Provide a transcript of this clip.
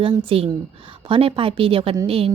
รื่องจริง เพราะในปลายปีเดียวกันนั่นเอง